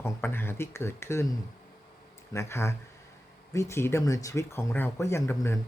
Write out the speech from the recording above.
ของปัญหาที่เกิดขึ้น นะคะ วิถีดำเนินชีวิตของเราก็ยังดำเนิน